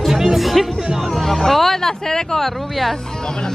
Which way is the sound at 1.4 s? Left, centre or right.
Centre.